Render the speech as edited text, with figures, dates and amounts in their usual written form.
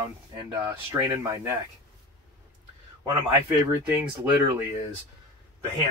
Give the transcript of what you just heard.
And straining my neck. One of my favorite things literally is the hand.